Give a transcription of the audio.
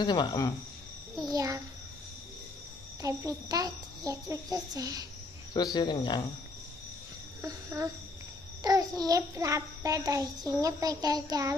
Maem. Iya. Tapi tadi ya sudah saya. Terus dia kenyang. Terus dia berapa dagingnya pakai.